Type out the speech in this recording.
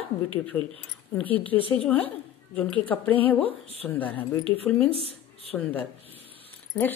Beautiful. उनकी ड्रेसें जो हैं, जो उनके कपड़े हैं वो सुंदर हैं। ब्यूटीफुल मीन्स सुंदर। नेक्स्ट।